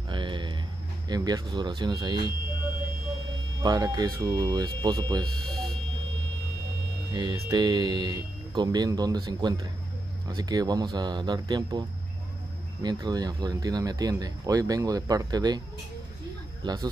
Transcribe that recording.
Enviar sus oraciones ahí para que su esposo pues esté con bien donde se encuentre. Así que vamos a dar tiempo mientras doña Florentina me atiende. Hoy vengo de parte de la